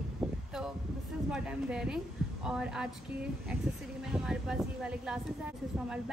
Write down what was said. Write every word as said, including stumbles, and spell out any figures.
तो this is what I am wearing. और आज की एक्सेसरी में हमारे पास ये वाले ग्लासेस हैं। This is from.